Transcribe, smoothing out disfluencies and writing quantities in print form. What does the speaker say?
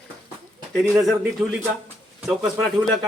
त्यांनी नजर नीट ठेवली का? चौकसपणा ठेवला का?